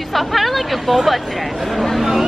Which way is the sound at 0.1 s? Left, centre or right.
Centre.